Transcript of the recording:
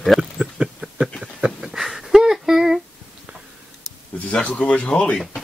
Ty si za chvíľku budeš holý.